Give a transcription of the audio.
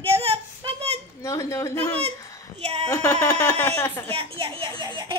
Get up. Come on. No. Come on. Yes. Yeah.